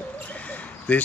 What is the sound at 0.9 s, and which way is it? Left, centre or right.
Speech, left.